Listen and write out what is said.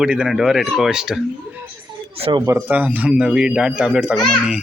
ಬಿಟ್ಟಿದ್ದಾನೆ ಡೋರ್ ಇಟ್ಕೋ ಅಷ್ಟು. ಸೊ ಬರ್ತಾ ನಮ್ಮ ನವಿ ಡಾಟ್ ಟ್ಯಾಬ್ಲೆಟ್ ತಗೊಂಬನ್ನಿ.